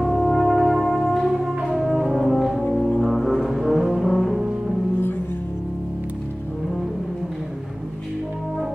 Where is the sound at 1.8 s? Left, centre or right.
Centre.